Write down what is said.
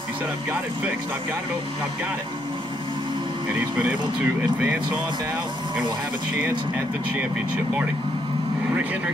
He said, I've got it fixed. I've got it. I've got it. And he's been able to advance on now and will have a chance at the championship. Marty. Rick Hendrick.